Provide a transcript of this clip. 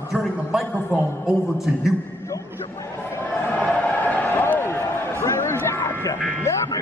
Turning the microphone over to you.